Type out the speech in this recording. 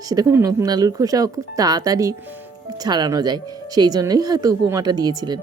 সেরকম নতুন আলুর খোসাও খুব তাড়াতাড়ি ছাড়ানো যায়, সেই জন্যই হয়তো উপমাটা দিয়েছিলেন।